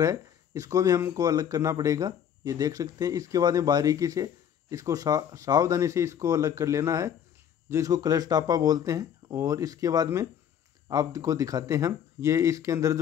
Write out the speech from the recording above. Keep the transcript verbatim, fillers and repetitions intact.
है, इसको भी हमको अलग करना पड़ेगा। ये देख सकते हैं। इसके बाद में बारीकी से इसको सा, सावधानी से इसको अलग कर लेना है, जो इसको कलश टापा बोलते हैं। और इसके बाद में आपको दिखाते हैं हम ये इसके अंदर।